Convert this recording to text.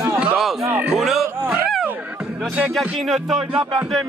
2, 1. Yo sé que aquí no estoy la pandemia.